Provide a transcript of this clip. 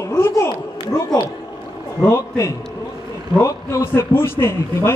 रुको रुको, रोकते हैं, रोक के उससे पूछते हैं कि भाई।